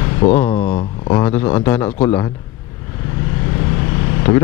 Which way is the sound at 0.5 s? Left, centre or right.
Left.